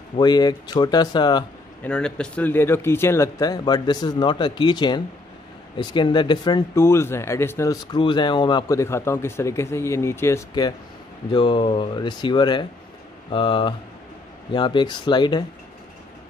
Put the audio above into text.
वो ये एक छोटा सा इन्होंने पिस्टल दिया जो की चेन लगता है, but this is not a key chain. इसके अंदर डिफरेंट टूल्स हैं, एडिशनल स्क्रूज़ हैं, वो मैं आपको दिखाता हूँ किस तरीके से। ये नीचे इसके जो रिसीवर है, यहाँ पे एक स्लाइड है।